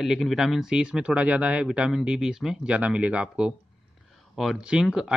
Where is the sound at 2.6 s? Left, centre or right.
Right.